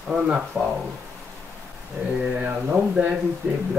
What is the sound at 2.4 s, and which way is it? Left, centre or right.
Speech, right.